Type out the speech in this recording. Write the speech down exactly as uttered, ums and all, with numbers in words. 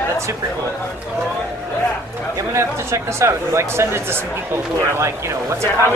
That's super cool. Yeah, I'm gonna have to check this out and like send it to some people who are like, you know, what's a